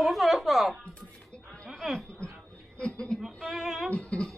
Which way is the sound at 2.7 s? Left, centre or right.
Centre.